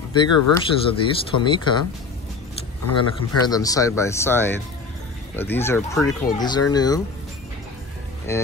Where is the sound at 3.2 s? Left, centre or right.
Centre.